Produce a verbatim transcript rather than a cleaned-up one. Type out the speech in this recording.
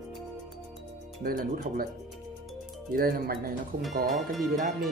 Đây là nút học lệnh. Thì đây là mạch này nó không có cách ly biến áp nên.